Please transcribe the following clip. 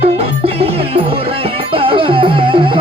புத்தியில் உறைபவர்.